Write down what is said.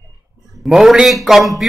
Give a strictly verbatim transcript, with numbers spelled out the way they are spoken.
মৌলিক কম্পিউটার।